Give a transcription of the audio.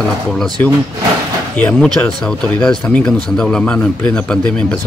A la población y a muchas autoridades también que nos han dado la mano en plena pandemia.